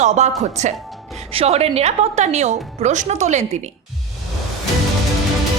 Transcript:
অবাক হচ্ছেন। শহরের নিরাপত্তা নিয়েও প্রশ্ন তোলেন তিনি।